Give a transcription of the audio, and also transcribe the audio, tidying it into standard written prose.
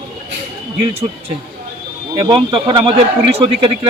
ঢিল ছুটছে এবং তখন আমাদের পুলিশ আধিকারিকরা।